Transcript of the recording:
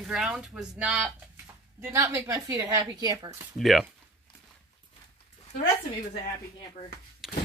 Ground did not make my feet a happy camper. Yeah. The rest of me was a happy camper.